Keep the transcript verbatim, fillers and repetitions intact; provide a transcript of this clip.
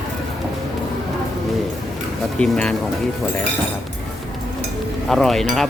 นี่ก็ทีมงานของพี่ถั่วแระนะครับ อร่อยนะครับ